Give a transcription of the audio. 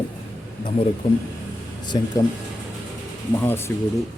డమరుకం, శంఖం, మహాశివుడు.